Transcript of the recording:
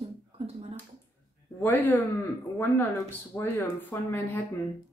Könnt ihr mal nachgucken. Volume, Wonderlux Volume von Manhattan.